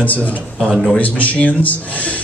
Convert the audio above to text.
Noise machines.